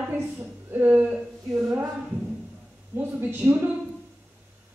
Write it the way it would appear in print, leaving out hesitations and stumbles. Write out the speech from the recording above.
Metais yra mūsų bičiulių.